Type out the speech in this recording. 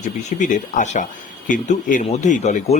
BJP শিবিরের আশা। কিন্তু এর মধ্যেই দলে গোল।